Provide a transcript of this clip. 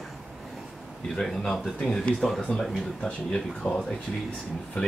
Erect. Now the thing is, this dog doesn't like me to touch the ear because actually it's inflamed.